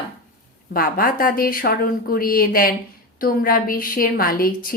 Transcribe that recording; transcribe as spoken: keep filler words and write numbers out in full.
বাবা তাদের স্মরণ করিয়ে দেন, তোমরা বিশ্বের মালিক।